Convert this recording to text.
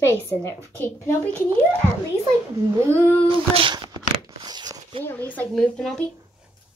Face in there. Okay, Penelope, can you at least like move? Can you at least like move, Penelope?